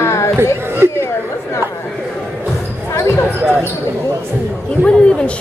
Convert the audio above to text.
Yeah, let's not. Tyree don't need to be in the game. He wouldn't even.